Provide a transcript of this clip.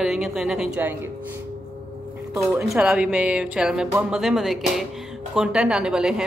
करेंगे, कहीं ना कहीं जाएंगे। तो इंशाल्लाह अभी मेरे चैनल में बहुत मज़े मज़े के कंटेंट आने वाले हैं।